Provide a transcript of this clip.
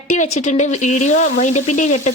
വെച്ചിട്ടുണ്ട്. വീഡിയോ വൈൻഡപ്പിന്റെ ഘട്ടത്തിൽ.